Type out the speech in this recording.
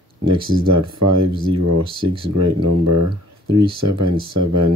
Next is that 506 great number 377.